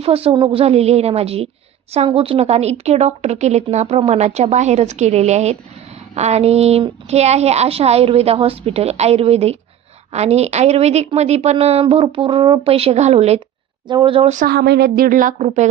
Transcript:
फसवणूक झालेली आहे ना माझी, सांगूच नका. आणि इतके डॉक्टर केलेत ना, प्रमाणाच्या बाहेरच केलेले आहेत. आणि हे आहे आशा आयुर्वेदा हॉस्पिटल, आयुर्वेदिक. आणि आयुर्वेदिकमध्ये पण भरपूर पैसे घालवलेत. जवळजवळ 6 महिन्यात 1.5 लाख रुपये.